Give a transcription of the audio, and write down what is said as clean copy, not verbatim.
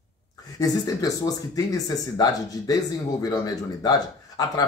Existem pessoas que têm necessidade de desenvolver a mediunidade através